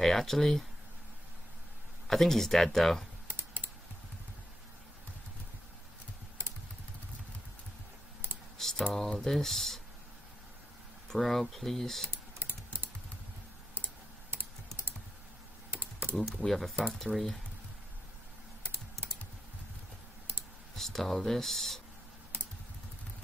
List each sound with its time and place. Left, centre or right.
0.0 s speech: centre
2.0 s speech: centre
3.3 s computer keyboard: right
8.5 s typing: centre
9.2 s speech: centre
11.1 s speech: centre
12.1 s typing: right
14.3 s typing: right
15.8 s typing: right
16.4 s speech: centre
20.7 s speech: centre